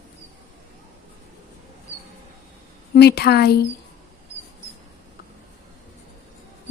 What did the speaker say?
मिठाई।